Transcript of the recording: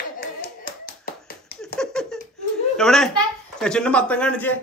എവിടെ ചേച്ചന്റെ മത്തം കാണിച്ചേ?